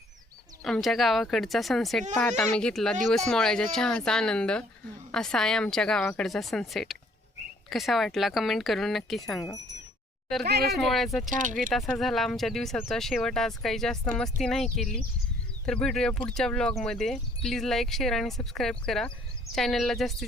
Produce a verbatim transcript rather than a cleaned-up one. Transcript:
आमच्या गावाकडचा सनसेट पाहता मी घेतला दिवस मोळ्याच्या चहाचा आनंद. असा आहे आमच्या गावाकडचा सनसेट. कसा वाटला कमेंट करून नक्की सांगा. तर दिवस मोळ्याचा चहा घेत असा झाला आमच्या दिवसाचा शेवट. आज काही जास्त मस्ती नाही केली. तर भेटूया पुढच्या व्लॉगमध्ये. Please like, share आणि सबस्क्राईब करा चॅनलला जास्तीत.